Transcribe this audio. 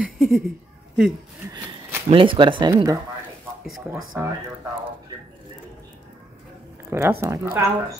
Mulher, esse coração é lindo. Esse coração. Coração aqui.